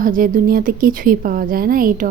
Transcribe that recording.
সহজে দুনিয়াতে কিছুই পাওয়া যায় না, এটা।